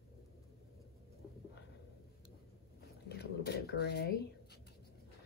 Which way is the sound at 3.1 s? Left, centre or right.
Left.